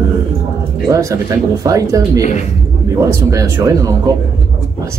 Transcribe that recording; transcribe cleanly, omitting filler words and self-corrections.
Ouais, ça va être un gros fight, mais voilà, si on gagne à Suresnes, on a encore.